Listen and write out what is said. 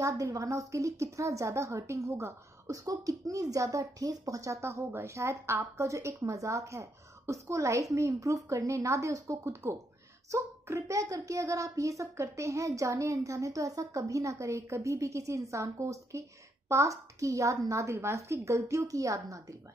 याद दिलवाना उसके लिए कितना ज़्यादा हर्टिंग होगा, उसको कितनी ज़्यादा ठेस पहुंचाता होगा। शायद आपका जो एक मजाक है उसको लाइफ में इम्प्रूव करने ना दे उसको खुद को। सो कृपया करके अगर आप ये सब करते हैं जाने अनजाने तो ऐसा कभी ना करें। कभी भी किसी इंसान को उसके पास्ट की याद ना दिलवाएं, उसकी गलतियों की याद ना दिलवाएं।